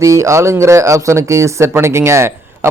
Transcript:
ஆளுங்கிற ஆப்ஷனுக்கு செட் பண்ணிக்கோங்க.